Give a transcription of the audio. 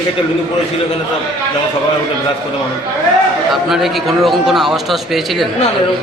একটা মিনু পড়েছিল এখানে সব, যেমন সকালে উঠে ব্রাশ করে মানুষ। আপনারা কি কোনো রকম কোনো আওয়াজ টাওয়াজ পেয়েছিলেন? না না, এরকম।